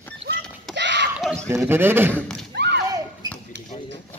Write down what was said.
Still Pinedo.